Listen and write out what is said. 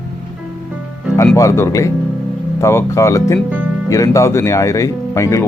அன்பார்ந்தவர்களே, தவக்காலத்தின் இரண்டாவது ஞாயிறை.